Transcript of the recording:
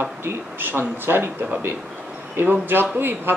ভাবটি সঞ্চারিত হবে এবং যতই ভাব।